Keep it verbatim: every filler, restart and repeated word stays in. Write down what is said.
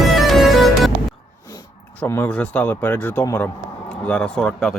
Що, ми вже стали перед Житомиром. Зараз сорок п'ята.